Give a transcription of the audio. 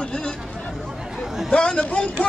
Daani binkɔbiri.